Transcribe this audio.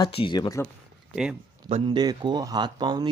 चीज़ है, मतलब ये बंदे को हाथ पाँव नहीं।